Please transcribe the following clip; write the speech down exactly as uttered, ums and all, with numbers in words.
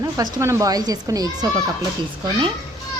First మనం boil చేసుకునే eggs ఒక కప్లో తీసుకొని.